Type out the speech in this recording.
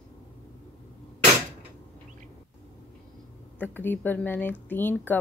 तकरीबन मैंने 3 कप।